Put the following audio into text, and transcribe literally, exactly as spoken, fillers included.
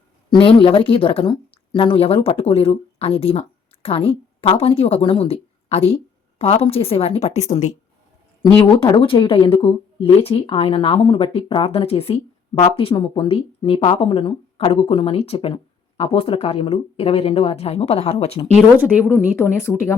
నేను ఎవరికీ దొరకను, నన్ను ఎవరూ పట్టుకోలేరు అని ధీమా. కానీ పాపానికి ఒక గుణం ఉంది. అది పాపం చేసేవారిని పట్టిస్తుంది. నీవు తడువు చేయుట ఎందుకు? లేచి ఆయన నామమును బట్టి ప్రార్థన చేసి బాప్తిస్మము పొంది నీ పాపములను కడుగుకొనుమని చెప్పెను. అపోస్తుల కార్యములు ఇరవై రెండవ అధ్యాయము పదహారవ వచనం. ఈ రోజు దేవుడు నీతోనే సూటిగా.